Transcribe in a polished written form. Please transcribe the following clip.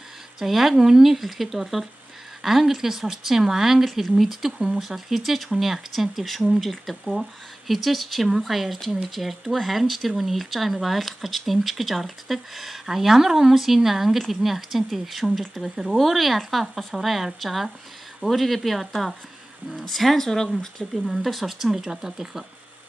За, яг үнэнийг хэлэхэд бол англи хэл сурчихсан юм уу, англи хэл мэддэг хүмүүс бол хэзээ ч хүний акцентыг шүүмжилдэггүй, хэзээ ч чи муухай ярьж гин гэж ярьдаггүй, харин ч тэр хүний хэлж байгаа юмыг ойлгох гэж, дэмжих гэж оролддог. А ямар хүмүүс энэ англи хэлний акцентыг их шүүмжилдэг вэ гэхээр өөрөө ялгаа авахгүй сураа явж байгаа. Өөрийгөө би одоо сайн сураагүй мөртлөө би мундаг сурчихсан гэж бодоод их.